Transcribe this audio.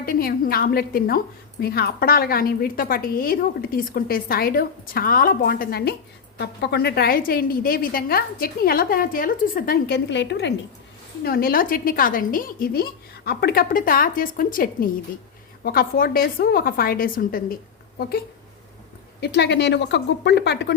నేను ఆమ్లెట్ తిన్నాం. మీకు అప్పడాలు కానీ వీటితో పాటు ఏదో ఒకటి తీసుకుంటే సైడ్ చాలా బాగుంటుందండి. తప్పకుండా ట్రై చేయండి. ఇదే విధంగా చట్నీ ఎలా తయారు చేయాలో చూసేద్దాం. ఇంకెందుకు లేటు, రండి. నిలవ చట్నీ కాదండి ఇది, అప్పటికప్పుడు తయారు చేసుకుని చట్నీ. ఇది ఒక 4 డేస్ ఒక 5 డేస్ ఉంటుంది. ఓకే, ఇట్లాగే నేను ఒక గుప్పుళ్ళు పట్టుకుంటే.